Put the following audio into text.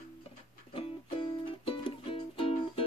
(no speech)